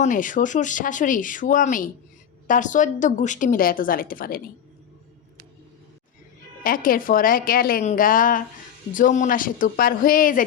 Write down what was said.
শ্বশুর শাশুড়ি স্বামী তার 14 গোষ্ঠী মিলে এত জ্বালাইতে পারেনি। একের পর এক এলেঙ্গা যমুনা সেতু পার হয়ে।